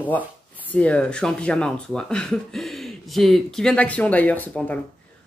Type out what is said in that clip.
C'est, je suis en pyjama en dessous, hein. Qui vient d'Action d'ailleurs, ce pantalon.